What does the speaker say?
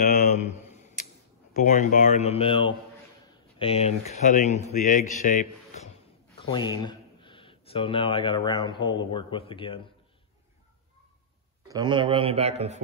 Boring bar in the mill and cutting the egg shape clean. So now I got a round hole to work with again. So I'm gonna run you back and forth.